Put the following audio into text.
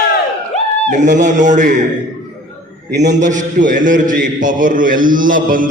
ನಿಮ್ಮನ್ನೆಲ್ಲ ನೋಡಿ ಇನ್ನೊಂದಷ್ಟು ಎನರ್ಜಿ, ಪವರ್ ಎಲ್ಲ ಬಂದು.